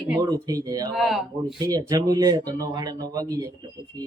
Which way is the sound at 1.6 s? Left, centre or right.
Centre.